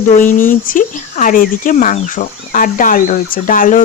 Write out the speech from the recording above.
দই নিয়েছি, আর এদিকে মাংস আর ডাল রয়েছে, ডালও।